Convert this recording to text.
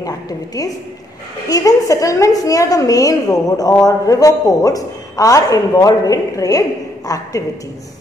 Activities. Even settlements near the main road or river ports are involved in trade activities.